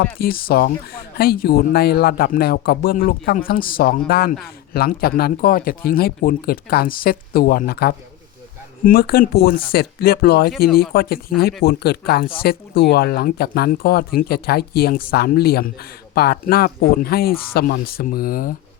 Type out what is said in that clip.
ที่ 2 ให้อยู่ในระดับแนวกระเบื้องลูกตั้งทั้งสองด้าน หลังจากนั้นก็จะทิ้งให้ปูนเกิดการเซตตัวนะครับ เมื่อขึ้นปูนเสร็จเรียบร้อยทีนี้ก็จะทิ้งให้ปูนเกิดการเซตตัว หลังจากนั้นก็ถึงจะใช้เกียงสามเหลี่ยม ปาดหน้าปูนให้สม่ำเสมอ